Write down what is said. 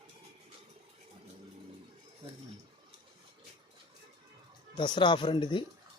Dasara offer అండి ఇది.